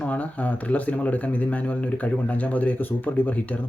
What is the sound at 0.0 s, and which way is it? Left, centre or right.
Speech, left.